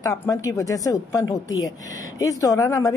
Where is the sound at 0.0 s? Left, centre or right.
Centre.